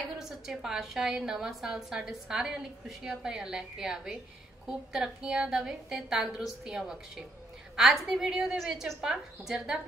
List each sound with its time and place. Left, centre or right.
0.2 s a woman's voice: centre